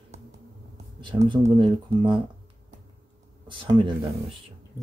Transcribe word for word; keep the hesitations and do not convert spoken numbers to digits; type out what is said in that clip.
삼승분의 일, 삼이 된다는 것이죠.